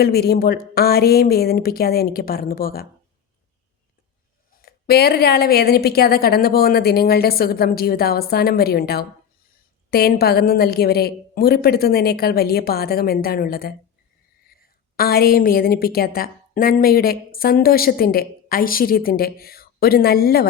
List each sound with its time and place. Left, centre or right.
0.0 s a woman's voice: left
4.5 s a woman's voice: left